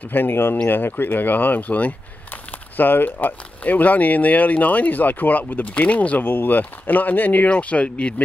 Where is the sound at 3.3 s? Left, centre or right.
Left.